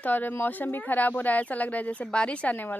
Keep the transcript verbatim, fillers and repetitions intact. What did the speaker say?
और मौसम भी ख़राब हो रहा है, ऐसा लग रहा है जैसे बारिश आने वाला।